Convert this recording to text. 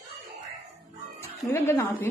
Nilagyan ng asin.